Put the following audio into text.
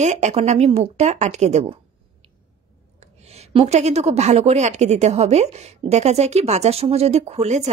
এখন আমি মুখটা আটকে দেব। মুখটা কিন্তু খুব ভালো করে আটকে দিতে হবে। দেখা যায় কি বাজার সময় যদি খুলে যায়।